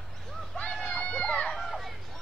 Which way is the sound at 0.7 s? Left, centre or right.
Centre.